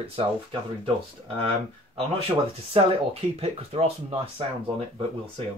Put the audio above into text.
Itself, gathering dust. I'm not sure whether to sell it or keep it because there are some nice sounds on it, but we'll see.